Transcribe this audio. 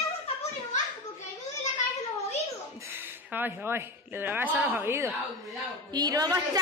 Tapones o algo, porque a mí me duele la cabeza en los oídos. Ay, ay, le duele la cabeza en los oídos. Cuidado, cuidado, Y luego está.